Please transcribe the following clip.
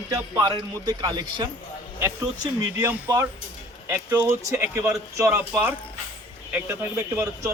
তিনটা পাড়ের মধ্যে কালেকশন, একটা হচ্ছে মিডিয়াম পার, একটা হচ্ছে একেবারে চড়া পার, একটা থাকবে একেবারে চড়া।